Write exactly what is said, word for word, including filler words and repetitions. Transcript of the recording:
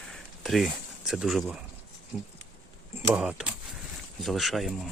Три — це дуже багато. Залишаємо.